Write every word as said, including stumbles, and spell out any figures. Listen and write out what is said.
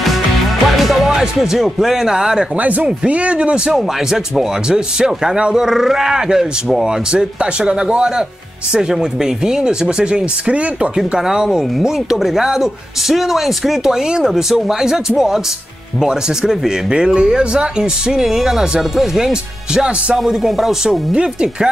Fala, mitológicos, de Play na área com mais um vídeo do seu Mais Xbox, o seu canal do Xbox. Tá chegando agora, seja muito bem-vindo. Se você já é inscrito aqui do canal, muito obrigado. Se não é inscrito ainda do seu Mais Xbox, bora se inscrever, beleza? E se liga na zero três Games, já sabe de comprar o seu gift card.